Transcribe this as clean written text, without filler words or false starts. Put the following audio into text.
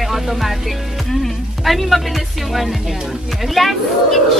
Automatic. I mean, mabilis yung ano niya. Yung Glass skin.